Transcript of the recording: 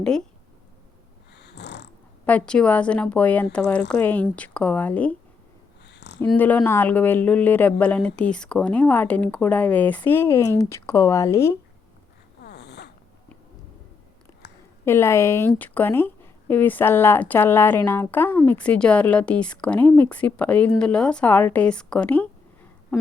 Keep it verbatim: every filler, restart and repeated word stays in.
పచ్చి వాసన పోయేంత వరకు వేయించుకోవాలి. ఇందులో నాలుగు వెల్లుల్లి రెబ్బలను తీసుకొని వాటిని కూడా వేసి వేయించుకోవాలి. ఇలా వేయించుకొని ఇవి చల్లా చల్లారినాక మిక్సీ జార్లో తీసుకొని మిక్సీ ఇందులో సాల్ట్ వేసుకొని.